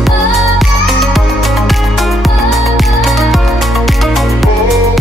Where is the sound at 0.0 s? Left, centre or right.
Centre.